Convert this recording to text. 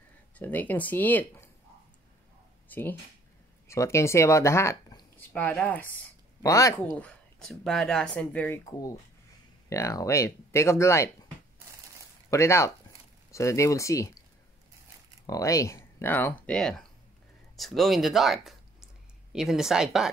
So they can see it. See? So what can you say about the hat? It's badass. Very What? cool. It's badass and very cool. Yeah, okay. Take off the light. Put it out so that they will see. Okay, now, there. It's glow in the dark. Even the side part.